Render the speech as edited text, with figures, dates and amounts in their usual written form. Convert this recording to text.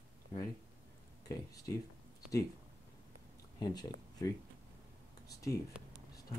You ready? Okay, Steve. Steve. Handshake. 3. Steve. Stop.